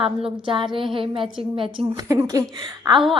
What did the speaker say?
हम लोग जा रहे हैं मॅचिंग मॅचिंग पहन के. अहो.